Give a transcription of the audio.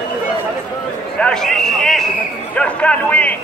La justice de Saint-Louis.